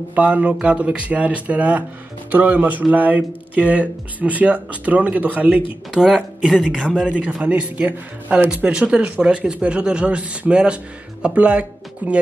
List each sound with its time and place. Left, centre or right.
0.1 s a man's voice: centre
7.4 s speech: centre